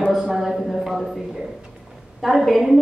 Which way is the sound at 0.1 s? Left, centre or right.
Centre.